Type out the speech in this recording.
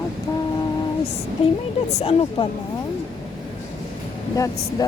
Tapos, ay may that's ano pala. That's the